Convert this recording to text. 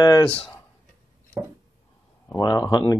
Guys, I went out hunting.